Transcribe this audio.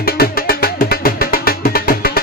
(no speech)